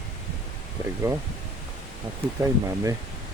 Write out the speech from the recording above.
Tego. A tutaj mamy.